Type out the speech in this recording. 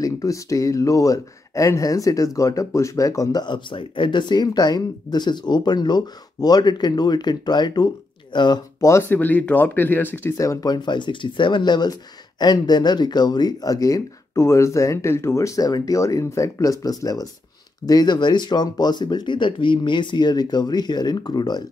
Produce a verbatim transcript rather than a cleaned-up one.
To stay lower, and hence it has got a pushback on the upside. At the same time, this is open low. What it can do, it can try to uh, possibly drop till here sixty-seven point five sixty-seven levels, and then a recovery again towards the end till towards seventy or in fact plus plus levels. There is a very strong possibility that we may see a recovery here in crude oil.